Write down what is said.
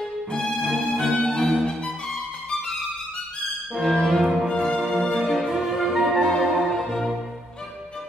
(no speech)